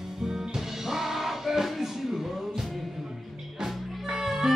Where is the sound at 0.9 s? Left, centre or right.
Centre.